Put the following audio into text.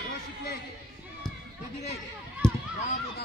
Jos și pleci. Dă direct. Bravo, da.